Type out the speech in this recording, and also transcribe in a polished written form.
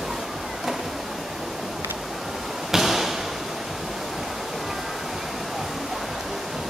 (no speech)